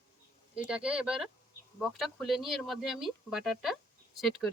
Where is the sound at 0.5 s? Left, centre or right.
Centre.